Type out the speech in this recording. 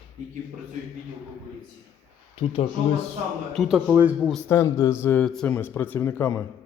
Які працюють в відділку поліції. Що у вас саме? Тут колись був стенд з працівниками.